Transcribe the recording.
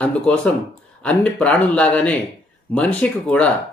అందుకోసం అన్ని ప్రాణుల్లాగానే మనిషికి కూడా.